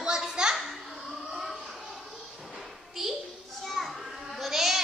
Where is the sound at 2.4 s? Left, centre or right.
Centre.